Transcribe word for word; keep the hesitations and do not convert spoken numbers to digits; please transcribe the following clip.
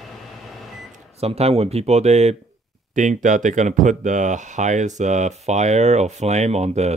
Sometimes when people, they think that they're gonna put the highest uh, fire or flame on the